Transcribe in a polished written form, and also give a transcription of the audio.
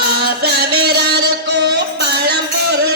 பாசமிரருக்கும் பழம்பொருள்.